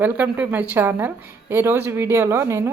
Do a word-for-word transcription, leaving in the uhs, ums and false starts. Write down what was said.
Welcome to my channel. ఈరోజు వీడియోలో నేను.